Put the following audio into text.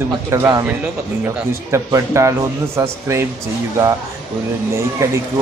വിട്ടതാണ്. നിങ്ങൾക്ക് ഇഷ്ടപ്പെട്ടാൽ ഒന്ന് സബ്സ്ക്രൈബ് ചെയ്യുക, ഒരു ലൈക്ക് അടിക്കുക.